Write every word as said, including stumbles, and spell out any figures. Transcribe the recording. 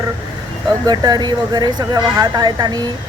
गटारी वगैरे सगळ्या वाहत आहेत आणि.